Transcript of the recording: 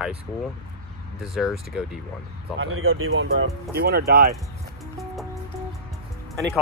High school deserves to go D1. I need to go D1, bro. D1 or die. Any